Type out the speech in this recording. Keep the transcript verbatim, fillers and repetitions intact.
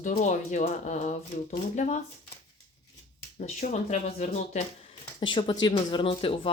Здоров'я в лютому для вас. На що вам треба звернути, на що потрібно звернути увагу?